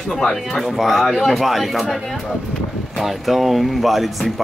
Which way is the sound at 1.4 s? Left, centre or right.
Centre.